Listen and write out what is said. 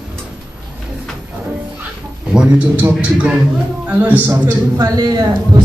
I want you to talk to God this Alors, je veux que vous afternoon. parlez au